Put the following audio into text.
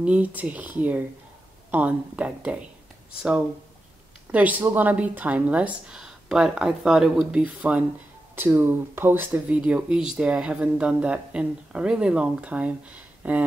Need to hear on that day. So they're still gonna be timeless, but I thought it would be fun to post a video each day. I haven't done that in a really long time.